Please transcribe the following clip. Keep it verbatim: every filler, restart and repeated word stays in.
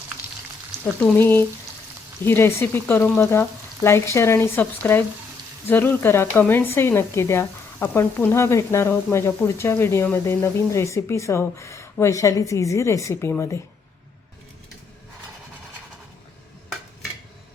तर तुम्ही ही रेसिपी करून बघा. लाईक, शेअर आणि सबस्क्राईब जरूर करा. कमेंट्सही नक्की द्या. आपण पुन्हा भेटणार आहोत माझ्या पुढच्या व्हिडिओमध्ये नवीन रेसिपीसह, वैशालीच इझी रेसिपीमध्ये.